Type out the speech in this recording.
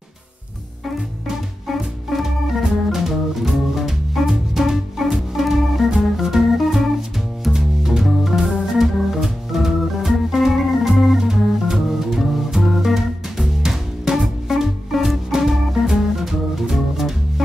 (no speech)